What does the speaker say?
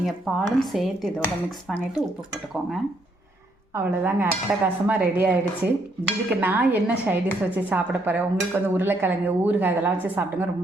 நீங்கள் பாலும் சேர்த்து இதோட மிக்ஸ் பண்ணிவிட்டு உப்பு போட்டுக்கோங்க. அவ்வளோதாங்க, அட்டகாசமாக ரெடி ஆகிடுச்சு. இதுக்கு நான் என்ன சைடிஷ் வச்சு சாப்பிட போகிறேன், உங்களுக்கு வந்து உருளைக்கிழங்கு, ஊறுகாய் இதெல்லாம் வச்சு சாப்பிடுங்க, ரொம்ப.